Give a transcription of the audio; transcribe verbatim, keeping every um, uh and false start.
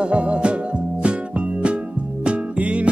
Y